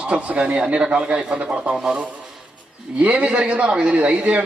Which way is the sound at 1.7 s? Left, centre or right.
Centre.